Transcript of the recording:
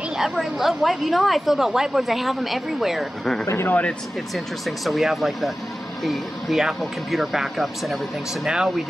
Thing ever. I love white. You know how I feel about whiteboards. I have them everywhere. But you know what? It's interesting. So we have like the Apple computer backups and everything. So now we